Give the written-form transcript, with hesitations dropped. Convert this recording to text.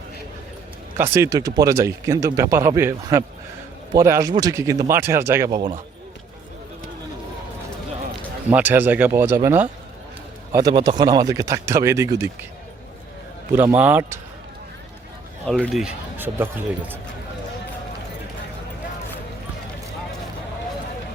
কাছেই তো, একটু পরে যাই, কিন্তু ব্যাপার হবে পরে আসবো ঠিকই, কিন্তু মাঠে আর জায়গা পাবো না, মাঠে আর জায়গা পাওয়া যাবে না। হয়তো বা তখন আমাদেরকে থাকতে হবে এদিক ওদিক। পুরা মাঠ অলরেডি সব দখল হয়ে গেছে।